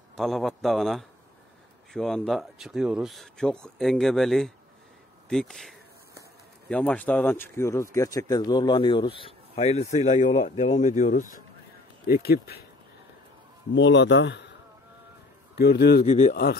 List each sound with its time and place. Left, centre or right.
0.1 s speech: centre; by 12.6 s left
13.7 s speech: left
15.5 s speech: left